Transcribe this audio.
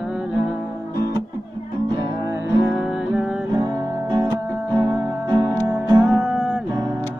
La la la la la.